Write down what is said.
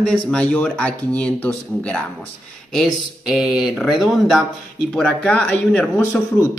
Mayor a 500 gramos. Es redonda y por acá hay un hermoso fruto.